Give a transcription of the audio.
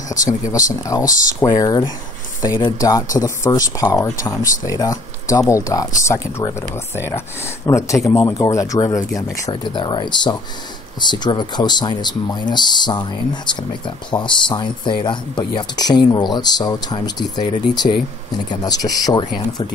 That's going to give us an L squared theta dot to the first power times theta double dot, second derivative of theta. I'm going to take a moment, go over that derivative again, make sure I did that right. So let's see, derivative of cosine is minus sine. That's going to make that plus sine theta, but you have to chain rule it, so times d theta dt. And again, that's just shorthand for d.